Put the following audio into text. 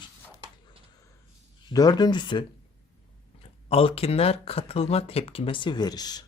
Dördüncüsü, alkinler katılma tepkimesi verir.